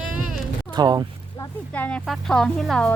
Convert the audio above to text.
ทอง เราติดใจในฟักทองที่เรา